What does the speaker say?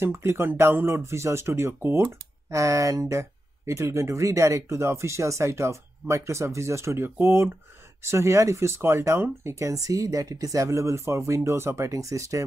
Simply click on download Visual Studio Code and it will going to redirect to the official site of Microsoft Visual Studio Code. So here if you scroll down, you can see that it is available for Windows operating system.